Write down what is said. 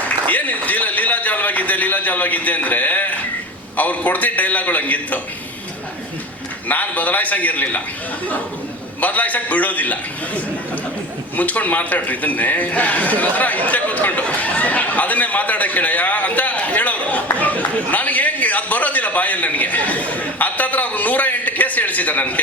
ಏನು ಲೀಲಾ ಜಾಲವಾಗಿದ್ದೆ, ಲೀಲಾ ಜಾಲವಾಗಿದ್ದೆ ಅಂದರೆ ಅವ್ರು ಕೊಡ್ತಿದ್ದ ಡೈಲಾಗ್ಗಳು ಹಂಗಿತ್ತು. ನಾನು ಬದಲಾಯಿಸಂಗಿರ್ಲಿಲ್ಲ, ಬದಲಾಯಿಸಕ್ಕೆ ಬಿಡೋದಿಲ್ಲ. ಮುಚ್ಕೊಂಡು ಮಾತಾಡ್ರಿ ಇದನ್ನೇ, ನನ್ನ ಹತ್ರ ಹಿಂದೆ ಕೂತ್ಕೊಂಡು ಅದನ್ನೇ ಮಾತಾಡಕ್ಕೆ ಹೇಳಯ್ಯ ಅಂತ ಹೇಳೋರು. ನನಗೆ ಹೆಂಗೆ ಅದು ಬರೋದಿಲ್ಲ ಬಾಯಲ್ಲಿ ನನಗೆ. ಹತ್ತತ್ರ ಅವ್ರು 108 ಕೇಸ್ ಹೇಳ್ಸಿದ್ದಾರೆ ನನ್ನ.